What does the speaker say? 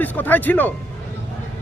কোথায় ছিল?